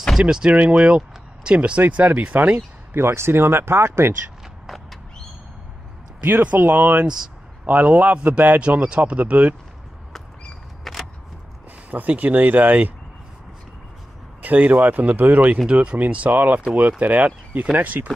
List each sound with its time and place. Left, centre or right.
0.2 s speech: centre
0.5 s speech: right
1.8 s speech: right
2.5 s speech: right
6.8 s speech: right
8.5 s speech: right
10.8 s single-lens reflex camera: centre
11.9 s speech: right
14.4 s speech: right